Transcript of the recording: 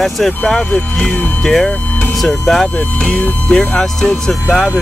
I survive if you dare. Survive if you dare. I said survive.